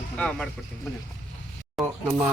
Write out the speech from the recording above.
ಹಾಂ, ಮಾಡ್ಕೊಡ್ತೀನಿ. ಬನ್ನಿ. ನಮ್ಮ.